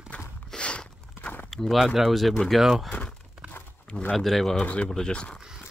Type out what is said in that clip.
I'm glad that I was able to go. I'm glad that I was able to just